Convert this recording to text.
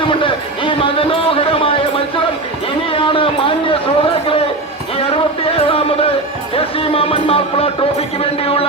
ഈ മനോഹരമായ മത്സരം ഇനിയാണ് മാന്യ ശ്രോതാക്കളെ. ഈ 67-ാമത് KC Mammen Mappila ട്രോഫിക്ക് വേണ്ടിയുള്ള.